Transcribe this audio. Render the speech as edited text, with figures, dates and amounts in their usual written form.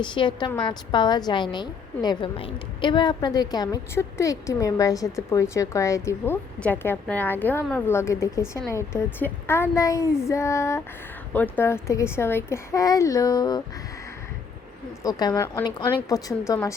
বেশি একটা মাছ পাওয়া যায় নাই, নেভার মাইন্ড। এবার আপনাদেরকে আমি ছোট্ট একটি মেম্বারের সাথে পরিচয় করাই দিব, যাকে আপনারা আগেও আমার ব্লগে দেখেছেন। এটা হচ্ছে আনাইজা। ওর তরফ থেকে সবাইকে হ্যালো। ওকে আমার অনেক অনেক পছন্দ।